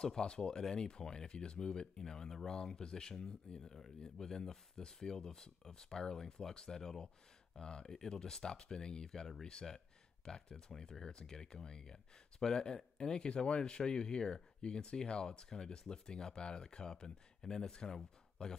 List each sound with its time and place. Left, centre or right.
0.0 s speech: centre